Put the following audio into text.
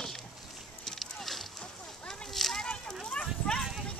More friends.